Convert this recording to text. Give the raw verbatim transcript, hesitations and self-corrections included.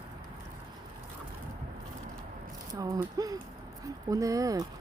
어, 오늘.